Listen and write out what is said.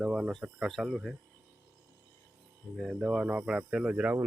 દવાનો છંટકાવ ચાલુ છે અને દવાનો આપણે પહેલો જ રાઉન્ડ.